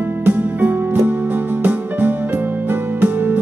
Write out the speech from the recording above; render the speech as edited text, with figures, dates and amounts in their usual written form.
(no speech)